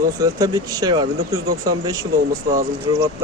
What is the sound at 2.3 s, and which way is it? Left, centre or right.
Speech, right.